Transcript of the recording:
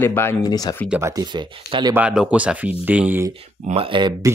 B'a ɲini Safi Jabate fɛ, k'ale b'a dɔn ko Safi den ye.